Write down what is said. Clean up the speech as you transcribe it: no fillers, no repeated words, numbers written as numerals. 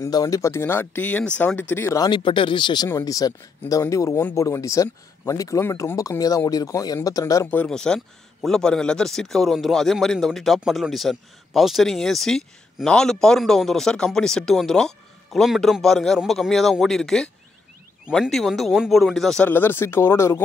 இந்த வண்டி பார்த்தீங்கன்னா TN 73 Ranipet registration வண்டி சார். இந்த வண்டி ஒரு ஓன் போர்டு வண்டி சார். வண்டி கிலோமீட்டர் ரொம்ப கம்மியாக தான் ஓடி இருக்கும், 82,000 போயிருக்கும் சார். உள்ளே பாருங்கள், leather seat cover வந்துடும். அதே மாதிரி இந்த வண்டி டாப் மாடல் வண்டி sir. Power steering, AC, 4 power window வந்துடும் sir. Company set வந்துடும். கிலோமீட்டரும் பாருங்கள், ரொம்ப கம்மியாக தான் ஓடி இருக்குது. வண்டி வந்து ஓன் போர்டு வண்டி தான் sir. Leather seat கவரோடு இருக்கும்.